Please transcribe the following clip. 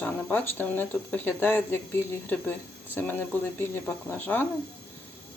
Бачите, вони тут виглядають як білі гриби. Це в мене були білі баклажани.